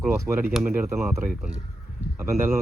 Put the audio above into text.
Cross ball അടിക്കാൻ വേണ്ടി എടുത്ത മാത്രം ഇരിപ്പുണ്ട്. അപ്പോൾ എന്തായാലും.